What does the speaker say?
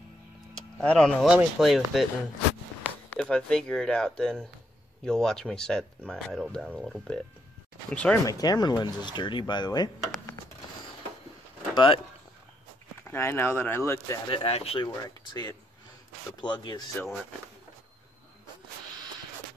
I don't know. Let me play with it, and if I figure it out, then you'll watch me set my idle down a little bit. I'm sorry my camera lens is dirty, by the way. But I know that I looked at it, actually, where I could see it. The plug is still in it.